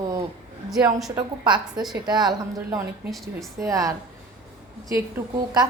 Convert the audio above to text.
যে অংশটুকু পাকছে সেটা আলহামদুলিল্লাহ অনেক মিষ্টি হয়েছে, আর যেটুকু।